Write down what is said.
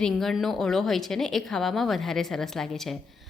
રીંગણનો ઓળો હોય છે ને, એ ખાવામાં વધારે સરસ લાગે છે.